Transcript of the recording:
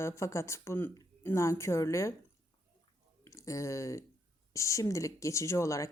Fakat bu nankörlüğü şimdilik geçici olarak.